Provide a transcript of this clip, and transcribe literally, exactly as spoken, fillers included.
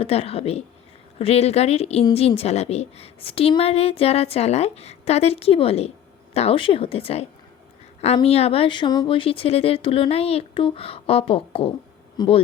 সর্দার হবে, রেলগাড়ির ইঞ্জিন চালাবে, স্টিমারে যারা চালায় তাদের কি বলে, তাও সে হতে চায়। আমি আবার সমবয়সী ছেলেদের তুলনায় একটু অপক্ক। বল।